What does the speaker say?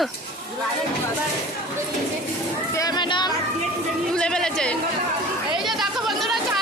Madam তুলে ফেলেছে। এই যে দেখো বন্ধুরা।